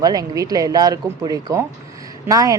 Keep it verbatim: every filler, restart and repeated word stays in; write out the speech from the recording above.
எங்கள் வீட்டில் எல்லாருக்கும் பிடிக்கும். நான்.